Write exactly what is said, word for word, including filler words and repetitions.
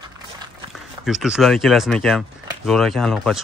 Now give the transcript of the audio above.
Yurish turishlari ikkalasini ham zo'r ekan, aloqa.